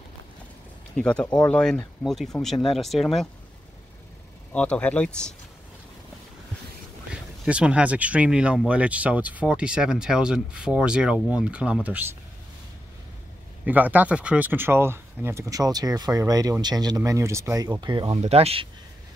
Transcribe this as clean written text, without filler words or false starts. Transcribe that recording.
You got the R-Line multifunction leather steering wheel, auto headlights. This one has extremely low mileage, so it's 47,401 kilometers. You got adaptive cruise control, and you have the controls here for your radio and changing the menu display up here on the dash.